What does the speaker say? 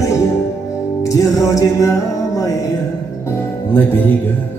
Где родина моя, на берегах.